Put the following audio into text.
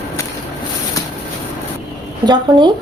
যখনই